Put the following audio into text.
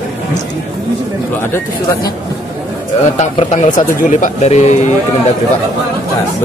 Belum ada tuh suratnya. Per tanggal 1 Juli Pak dari Kemendagri Pak. Nah,